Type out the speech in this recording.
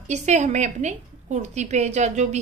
इसे हमें अपनी कुर्ती पे जो भी।